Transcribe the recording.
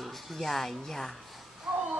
Yeah.